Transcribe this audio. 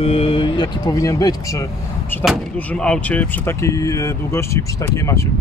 jaki powinien być przy takim dużym aucie, przy takiej długości, przy takiej masie.